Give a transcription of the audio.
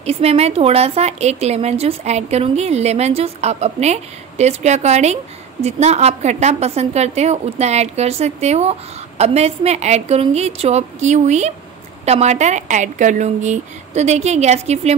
इसमें मैं थोड़ा सा एक lemon juice add करूँगी। लेमन जूस आप अपने टेस्ट के अकॉर्डिंग जितना आप खट्टा पसंद करते हो उतना ऐड कर सकते हो। अब मैं इसमें ऐड करूँगी चॉप की हुई टमाटर ऐड कर लूँगी। तो देखिए गैस की फ्लेम।